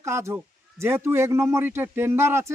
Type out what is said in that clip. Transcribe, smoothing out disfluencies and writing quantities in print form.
কাজ হোক, যেহেতু 1 নম্বর ইটের টেন্ডার আছে।